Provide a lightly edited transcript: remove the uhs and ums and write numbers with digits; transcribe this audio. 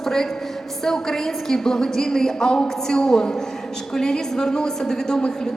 Проект «Всеукраїнський благодійний аукціон». Школярі звернулися до відомих людей.